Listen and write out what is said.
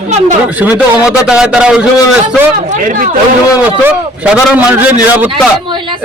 সীমিত ক্ষমতা থাকায় তারা ওই সময় ব্যস্ত, ওই সময় ব্যস্ত। সাধারণ মানুষের নিরাপত্তা।